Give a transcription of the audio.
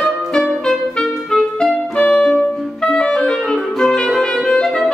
(no speech)